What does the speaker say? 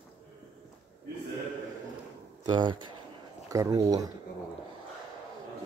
Так, Королла.